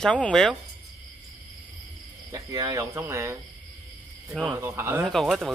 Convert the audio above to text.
Sống không béo? Chặt ra rộng sống nè. Cái con này còn thở. Con quá.